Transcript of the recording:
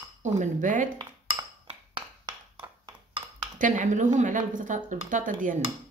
ومن بعد كنعملوهم على البطاطا ديالنا.